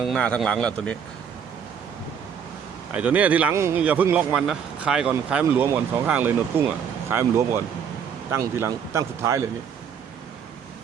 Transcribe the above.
งหน้าทั้งหลังแล้วตัวนี้ ไอ้ตัวเนี้ยทีหลังอย่าเพิ่งล็อกมันนะคลายก่อนคลายมันหลวมก่อนสองข้างเลยหนวดกุ้งอ่ะคลายมันหลวมก่อน ตั้งทีหลังตั้งสุดท้ายเลยนี่